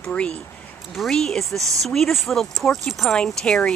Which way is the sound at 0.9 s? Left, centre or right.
Centre.